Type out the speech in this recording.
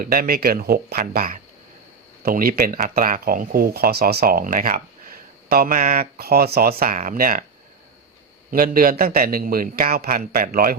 ได้ไม่เกิน 6,000 บาท ตรงนี้เป็นอัตราของครูคศ2นะครับ ต่อมาคศ3เนี่ย เงินเดือนตั้งแต่ 19,800